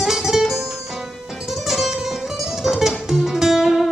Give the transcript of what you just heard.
(no speech)